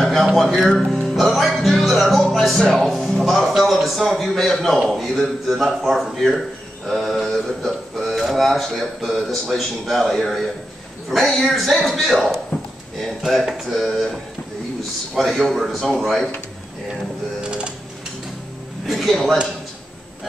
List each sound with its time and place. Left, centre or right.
0.0 s a sound: centre
0.4 s speech: centre
15.1 s speech: centre
17.4 s sewing machine: centre
18.9 s speech: centre